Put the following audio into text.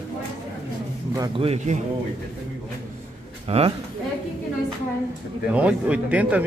Um bagulho aqui. 80 mil anos. Hã? É aqui que nós faz. 80 mil.